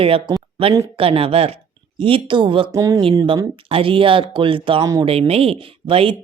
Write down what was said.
இழக்கும் வன்கணவர். ஈத்து உவக்கும் இன்பம் அறியார்கொல் தாம் உடைமை.